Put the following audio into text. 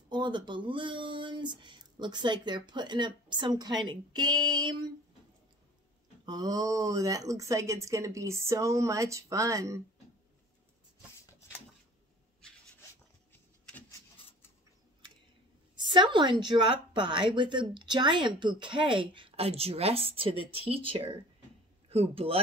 All the balloons. Looks like they're putting up some kind of game. Oh, that looks like it's going to be so much fun. Someone dropped by with a giant bouquet addressed to the teacher, who blushed.